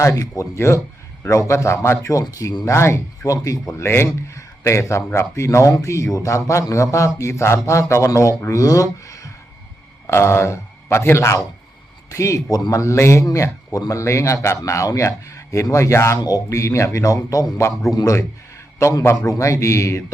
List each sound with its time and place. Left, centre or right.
0.0 s a man's voice: left
2.2 s speech: left
2.6 s a man's voice: left
5.0 s speech: left
5.3 s a man's voice: left
8.6 s speech: left
10.1 s a man's voice: left
16.2 s speech: left
17.9 s a man's voice: left